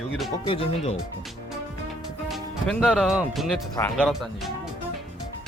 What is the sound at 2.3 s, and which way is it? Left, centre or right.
Speech, centre.